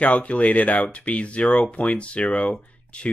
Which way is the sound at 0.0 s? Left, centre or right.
Left.